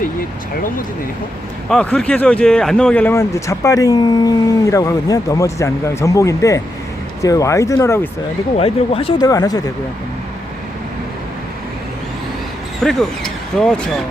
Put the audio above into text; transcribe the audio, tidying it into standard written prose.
이게 잘 넘어지네요. 아, 그렇게 해서 이제 안 넘어가게 하려면 이제 자빠링이라고 하거든요. 넘어지지 않는 전복인데 이제 widener라고 있어요. 근데 그 widener 하셔도 되고 안 하셔도 되고요. 브레이크. 그렇죠.